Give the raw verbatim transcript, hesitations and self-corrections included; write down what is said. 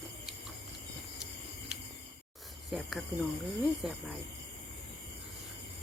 แซ่บครับพี่น้องเอ้ยแซ่บหลาย